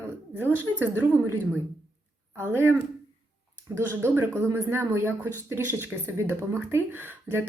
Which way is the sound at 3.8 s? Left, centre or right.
Right.